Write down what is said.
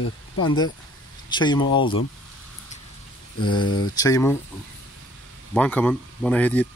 Ben de çayımı aldım. Çayımı bankamın bana hediye.